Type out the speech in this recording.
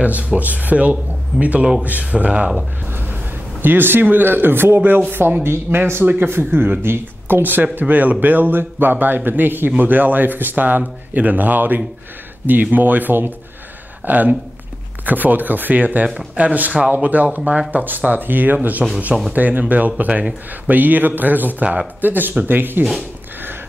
Enzovoorts. Veel mythologische verhalen. Hier zien we een voorbeeld van die menselijke figuur, die conceptuele beelden waarbij mijn nichtje model heeft gestaan in een houding die ik mooi vond en gefotografeerd heb en een schaalmodel gemaakt. Dat staat hier, dat zullen we zo meteen in beeld brengen. Maar hier het resultaat. Dit is mijn nichtje.